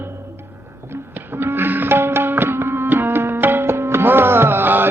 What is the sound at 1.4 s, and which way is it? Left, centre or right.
Music, right.